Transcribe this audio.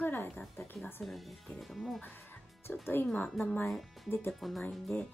ぐらいだった気がするんですけれども、ちょっと今名前出てこないんで。